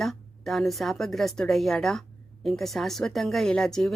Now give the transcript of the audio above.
తాను శాపగ్రస్తుడయ్యాడా? ఇంక శాశ్వతంగా ఇలా.